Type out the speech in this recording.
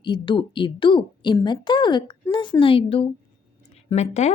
Іду, іду і метелик не знайду. Метелик.